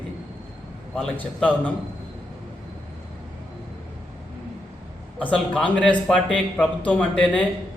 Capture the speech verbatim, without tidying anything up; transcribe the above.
వాళ్ళకి చెప్తా ఉన్నాం. అసలు కాంగ్రెస్ పార్టీ ప్రభుత్వం అంటేనే.